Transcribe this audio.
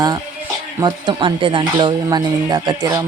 మొత్తం అంటే దాంట్లో మనం ఇందాక.